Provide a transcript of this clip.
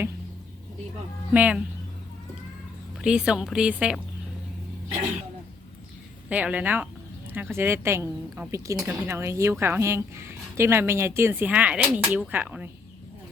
ดีบ่ แม่น พอดีสมพอดีแซ่บ แล้วเลยเนาะเราก็จะได้แต่งออกไปกินกับพี่น้องเลยหิวข้าวแห้ง จังหน่อยแม่ยายจืนสิหายได้นี่หิวข้าวนี่